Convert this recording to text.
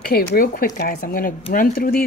Okay, real quick, guys, I'm going to run through these.